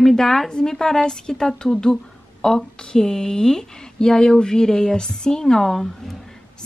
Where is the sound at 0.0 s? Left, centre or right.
Centre.